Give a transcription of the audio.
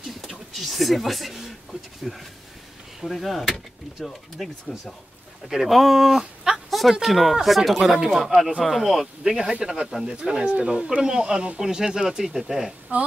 こっちすいません。こっち来てください。これが一応電気つくんですよ。開ければ。ああ、さっきの外から見た。外も電源入ってなかったんでつかないですけど、これもここにセンサーがついてて。